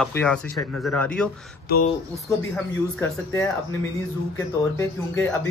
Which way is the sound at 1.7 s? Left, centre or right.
Left.